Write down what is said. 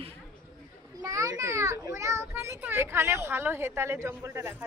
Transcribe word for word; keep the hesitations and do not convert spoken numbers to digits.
না না, ওরা ওখানে। এখানে ভালো হেতালে জঙ্গলটা দেখা।